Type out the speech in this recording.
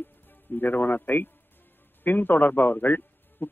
நிறுவனத்தை பின்தொடர்பவர்கள்.